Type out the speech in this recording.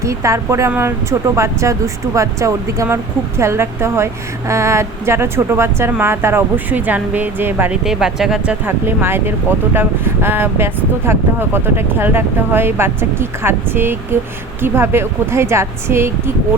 তারপরে আমার ছোট বাচ্চা, দুষ্টু বাচ্চা, ওর দিকে আমার খুব খেয়াল রাখতে হয়। যারা ছোটো বাচ্চার মা তারা অবশ্যই জানবে যে বাড়িতে বাচ্চা কাচ্চা থাকলে মায়েদের কতটা ব্যস্ত থাকতে হয়, কতটা খেয়াল রাখতে হয়, বাচ্চা কী খাচ্ছে, কীভাবে কোথায় যাচ্ছে, কী।